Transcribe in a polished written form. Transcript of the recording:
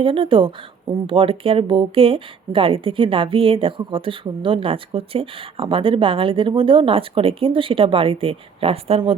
জানো তো, বরকে আর বউকে গাড়ি থেকে নামিয়ে দেখো কত সুন্দর নাচ করছে। আমাদের বাঙালিদের মধ্যেও নাচ করে, কিন্তু সেটা বাড়িতে, রাস্তার মধ্যে।